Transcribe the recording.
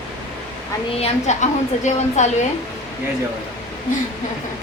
आणि आमच्या आहोंचं जेवण चालू आहे. या जेवायला.